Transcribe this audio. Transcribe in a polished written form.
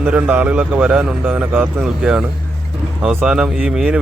ഒന്ന് രണ്ട് ആളുകളൊക്കെ വരാനുണ്ട്. അങ്ങനെ കാത്തു നിൽക്കുകയാണ്. അവസാനം ഈ മീൻ.